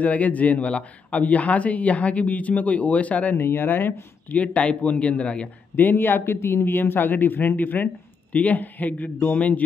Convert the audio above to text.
आ गया जेन वाला। अब यहाँ से यहाँ के बीच में कोई OS आ रहा है, नहीं आ रहा है, तो ये टाइप 1 के अंदर आ गया। Then ये आपके 3 VMs आ गए डिफरेंट डिफरेंट, ठीक है, एक डोमेन।